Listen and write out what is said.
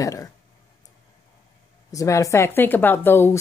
Better. As a matter of fact, think about those.